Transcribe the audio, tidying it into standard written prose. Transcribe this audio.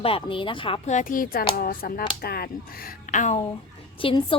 แบบนี้นะคะ เพื่อที่จะรอสำหรับการเอาชิ้นส่วน